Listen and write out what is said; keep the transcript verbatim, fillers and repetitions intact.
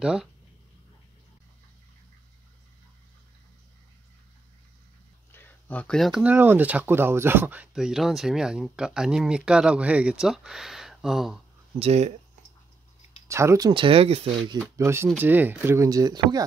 아, 그냥 끝내려고 했는데 자꾸 나오죠. 또 이런 재미 아닙니까, 아닙니까? 라고 해야겠죠? 어, 이제 자로 좀 재야겠어요. 이게 몇인지. 그리고 이제 소개.